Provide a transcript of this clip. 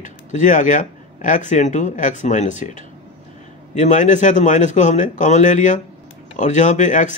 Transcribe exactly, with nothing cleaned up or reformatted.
तो ये आ गया x into x minus eight। ये माइनस है तो माइनस को हमने कॉमन ले लिया और जहाँ पे x।